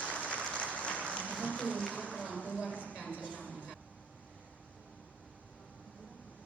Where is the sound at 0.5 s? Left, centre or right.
Left.